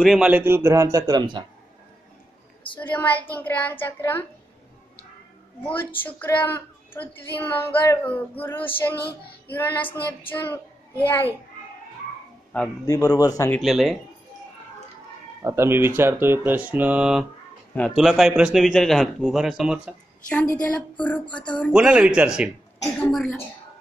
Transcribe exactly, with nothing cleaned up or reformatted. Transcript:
सूर्यमालेतील ग्रहांचा क्रम सांग. सूर्यमालेतील ग्रहांचा क्रम बुध, शुक्र, पृथ्वी, मंगळ, गुरु, शनी, युरेनस, नेपच्यून हे आहे. अगदी बरोबर सांगितलेलं आहे. आता मी विचारतोय प्रश्न. हा, तुला काय प्रश्न विचारायचा? हा, तू उभा राहा समोरचा. शांततेला पूरक वातावरण. कोणाला विचारशील? दिगंबरला.